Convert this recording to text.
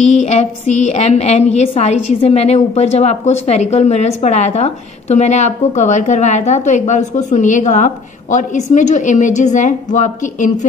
F, C, M, N, ये सारी चीज़ें मैंने ऊपर जब आपको स्फेरिकल मिरर्स पढ़ाया था तो मैंने आपको कवर करवाया था, तो एक बार उसको सुनिएगा आप। और इसमें जो इमेजेस हैं वो आपकी